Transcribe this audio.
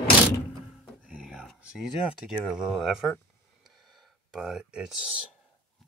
There you go. So you do have to give it a little effort, but it's